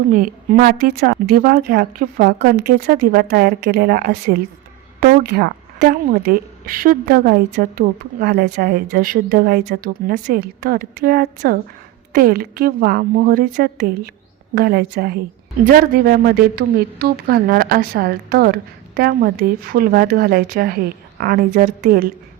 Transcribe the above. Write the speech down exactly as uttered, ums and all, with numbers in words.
तुम्ही मातीचा दिवा घ्या किंवा कणकेचा दिवा तयार केलेला असेल तो घ्या. त्यामध्ये शुद्ध गाईचं तूप घालायचं आहे. जर शुद्ध गाईचं तूप नसेल तर तिळाचं तेल किंवा मोहरीचं तेल घालायचं आहे. जर दिव्यामध्ये तुम्ही तूप घालणार असाल तर त्यामध्ये फुलवात घालायचे आहे आणि जर तेल.